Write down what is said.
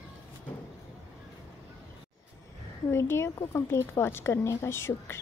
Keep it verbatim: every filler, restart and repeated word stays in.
Video को complete watch करने का शुक्रिया।